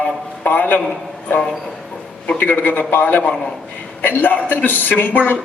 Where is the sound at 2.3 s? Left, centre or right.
Left.